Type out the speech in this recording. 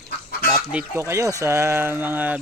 Ma-update ko kayo sa mga.